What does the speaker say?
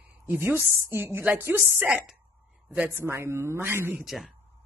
If you like you said, that's my manager.